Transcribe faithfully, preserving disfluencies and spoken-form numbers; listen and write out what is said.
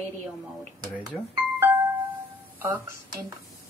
Radio mode. Radio. Aux in.